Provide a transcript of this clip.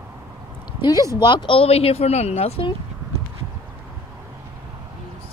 You just walked all the way here for no nothing?